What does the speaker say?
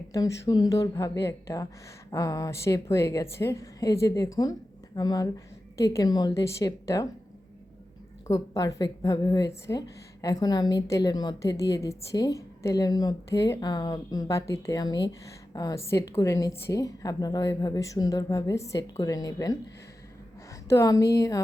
একদম সুন্দরভাবে একটা শেপ হয়ে গেছে। এই যে দেখুন, আমার কেকের মোল্ডের শেপটা খুব পারফেক্টভাবে হয়েছে। এখন আমি তেলের মধ্যে দিয়ে দিচ্ছি। তেলের মধ্যে বাটিতে আমি সেট করে নিচ্ছি। আপনারাও এভাবে সুন্দরভাবে সেট করে নেবেন। তো আমি